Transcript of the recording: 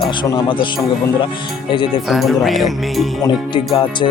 আসুন আমাদের সঙ্গে বন্ধুরা। এই যে দেখুন বন্ধুরা, অনেকটি গাছ।